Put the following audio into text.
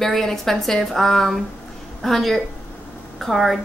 Very inexpensive. 100 card.